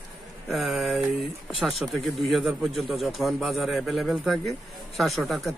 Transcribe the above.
700 থেকে 2000 পর্যন্ত যখন বাজারে অ্যাভেলেবেল থাকে 700 টাকা।